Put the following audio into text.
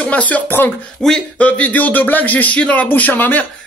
Ma soeur, prank. Oui, vidéo de blague, j'ai chié dans la bouche à ma mère.